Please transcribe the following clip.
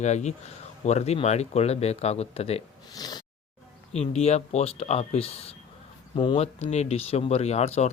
ವರದಿ ಮಾಡಿಕೊಳ್ಳಬೇಕಾಗುತ್ತದೆ. India post office 30ನೇ December.